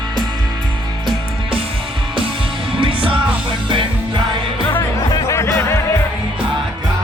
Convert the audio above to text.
ไม่ทราบมันเป็นไง